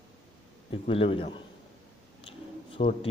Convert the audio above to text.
equilibrium. So